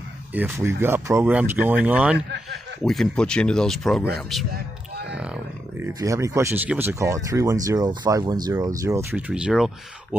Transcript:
If we've got programs going on, we can put you into those programs. If you have any questions, give us a call at 310-510-0330. We'll